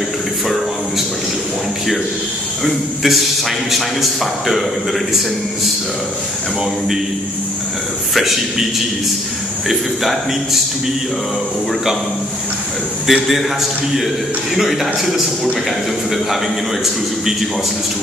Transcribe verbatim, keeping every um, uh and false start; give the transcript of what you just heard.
To differ on this particular point here. I mean, this shy, shyness factor, I mean, the reticence uh, among the uh, freshie P Gs, if, if that needs to be uh, overcome, uh, there, there has to be, a, you know, it acts as a support mechanism for them having, you know, exclusive P G hostels to